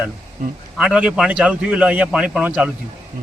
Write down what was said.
8 વાગે પાણી ચાલુ થયું એટલે અહીંયા પાણી પડવાનું ચાલુ થયું.